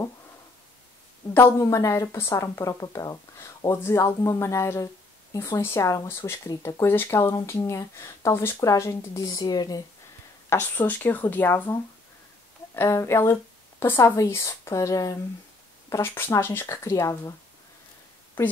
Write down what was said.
De alguma maneira passaram para o papel, ou de alguma maneira influenciaram a sua escrita. Coisas que ela não tinha, talvez, coragem de dizer às pessoas que a rodeavam, ela passava isso para as personagens que criava. Por